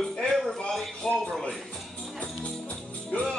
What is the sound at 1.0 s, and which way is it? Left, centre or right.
Music, centre.